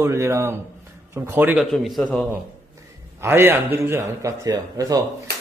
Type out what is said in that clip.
이랑 좀 거리가 좀 있어서 아예 안 들어오진 않을 것 같아요. 그래서.